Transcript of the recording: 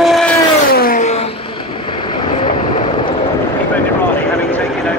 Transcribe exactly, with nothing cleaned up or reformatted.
Pipo Derani having taken over.